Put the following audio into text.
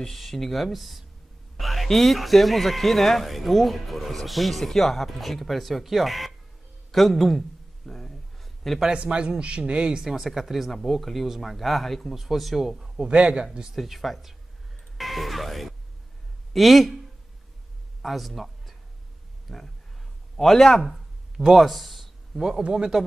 Shinigamis. E temos aqui, né, o esse Quincy aqui, ó, rapidinho que apareceu aqui, ó, Kandun. Né? Ele parece mais um chinês, tem uma cicatriz na boca ali, usa uma garra ali, como se fosse o Vega do Street Fighter. E As Noth, né? Olha a voz. Vou aumentar.